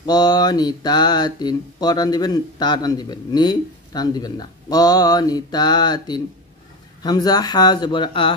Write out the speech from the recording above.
কনিতাতিন, ক টান দিবেন, তা টান দিবেন, নি টান দিবেন না। কনিতাতিন। হামজা হা জবর আ।